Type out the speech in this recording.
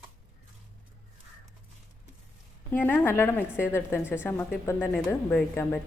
ഇങ്ങനെ നല്ലോണം മിക്സ് ചെയ്തെടുത്തതിന് ശേഷം നമുക്ക് ഇപ്പം തന്നെ ഇത് ഉപയോഗിക്കാൻ പറ്റും.